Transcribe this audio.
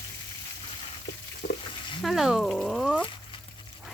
ฮัลโหล